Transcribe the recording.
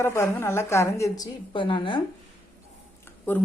பாருங்கள், நல்லா கரைஞ்சிருச்சு. இப்போ நான் ஒரு